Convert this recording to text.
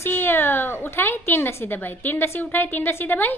उठाई, तीन रस्सी दबाई, तीन रस्सी उठाई, तीन रस्सी दबाई।